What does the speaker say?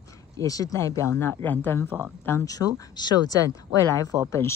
也是代表呢燃灯佛当初受证未来佛本。